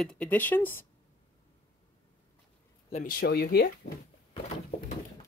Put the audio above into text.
Editions. Let me show you here.